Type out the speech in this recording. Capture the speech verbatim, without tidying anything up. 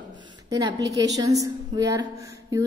Then applications, we are.